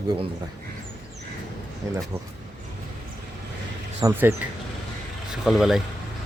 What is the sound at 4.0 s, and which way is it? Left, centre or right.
Speech, centre.